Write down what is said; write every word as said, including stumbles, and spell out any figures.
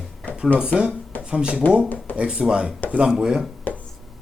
플러스 삼십오 엑스와이. 그 다음 뭐예요?